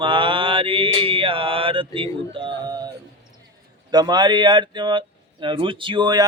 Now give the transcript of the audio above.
તમારી આરતી ઉતારું. તમારી આરતી ઋષિઓ.